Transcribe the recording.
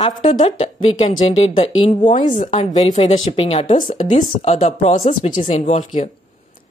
After that, we can generate the invoice and verify the shipping address. This are the process which is involved here.